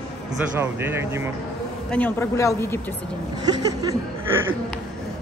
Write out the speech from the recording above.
Зажал денег Дима. Да не, он прогулял в Египте все деньги.